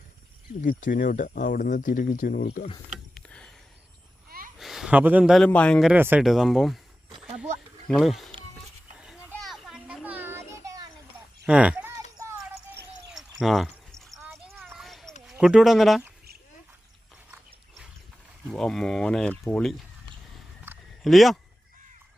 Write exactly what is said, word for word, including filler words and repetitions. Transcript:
കിച്ചുവിനെ വിട്ട അവിടുന്ന് തിരി കിച്ചുവിന് കൊടുക്കാം. അപ്പോൾ ഇതെന്തായാലും ഭയങ്കര രസമായിട്ട് സംഭവം. നിങ്ങൾ ഏ ആ കുട്ടി ഇവിടെ വന്നടാ. ഓ മോനെ, പൊളി. ലിയോ.